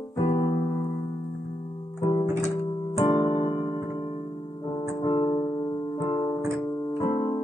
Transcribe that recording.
(no speech)